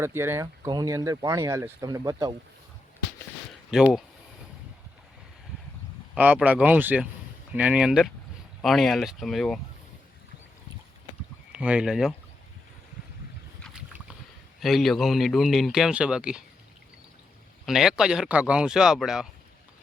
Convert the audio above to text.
અત્યારે અહીંયા ઘઉંની અંદર પાણી હાલે છે, તમને બતાવું. જુઓ, આ આપણા ઘઉં છે ને એની અંદર પાણી હાલે છે, તમે જુઓ. જોઈ લેજો, જોઈ લ્યો ઘઉંની ડુંડીને કેમ છે બાકી. અને એક જ હરખા ઘઉં છે આપણા.